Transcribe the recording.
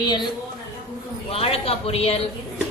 பொரியல், வாழைக்காய் பொரியல்.